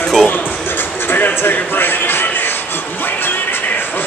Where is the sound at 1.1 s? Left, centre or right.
Left.